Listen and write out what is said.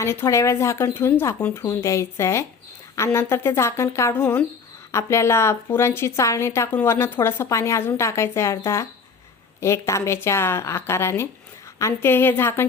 आणि थोड्या वेळ झाकण ठेवून झाकून ठेवून द्यायचं आहे. आणि नंतर ते झाकण काढून आपल्याला पुरणची चाळणी टाकून वरनं थोडंसं पाणी अजून टाकायचं आहे, अर्धा एक तांब्याच्या आकाराने. आणि ते हे झाकण.